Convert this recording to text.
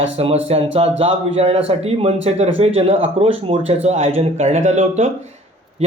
या समस्यांचा जाब विचारण्यासाठी मनसेतर्फे जन आक्रोश मोर्चाचं आयोजन करण्यात आलं होतं.